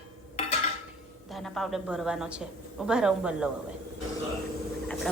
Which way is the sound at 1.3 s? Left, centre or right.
Centre.